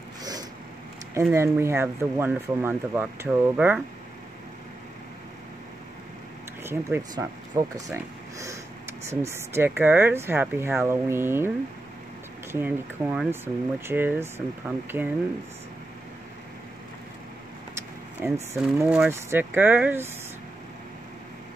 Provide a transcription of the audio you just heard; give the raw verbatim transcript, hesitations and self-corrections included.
And then we have the wonderful month of October. I can't believe it's not focusing. Some stickers, Happy Halloween. Some candy corn, some witches, some pumpkins. And some more stickers.